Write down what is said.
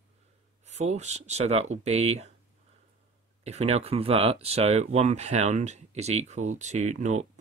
Force, so that will be, if we now convert, so 1 pound is equal to 0.